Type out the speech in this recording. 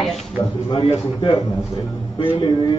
Las primarias internas. El PLD.